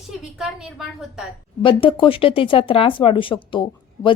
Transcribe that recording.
विकार निर्माण होतात. बद्धकोष्ठतेचा त्रास वाढू शकतो.